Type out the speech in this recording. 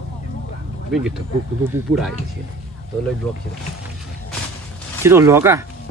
Mình cái thập bu bu bu đại tôi lấy luộc chứ. Chỉ đồ luộc à?